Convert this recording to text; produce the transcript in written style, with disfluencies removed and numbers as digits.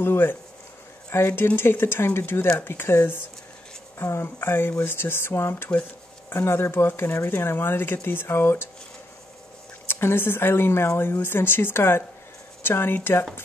Glue it. I didn't take the time to do that because I was just swamped with another book and everything, and I wanted to get these out. And this is Eileen Malleus, and she's got Johnny Depp